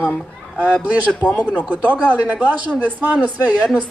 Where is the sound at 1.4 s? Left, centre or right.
Centre.